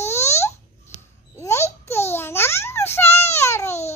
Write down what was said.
Like ചെയ്യണം, share.